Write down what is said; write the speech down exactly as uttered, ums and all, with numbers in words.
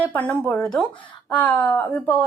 பண்ணும் பொழுதும் இப்போ.